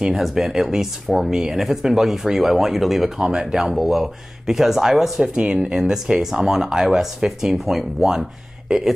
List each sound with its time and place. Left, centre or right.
0.1 s speech: centre
5.3 s speech: centre
5.8 s speech: centre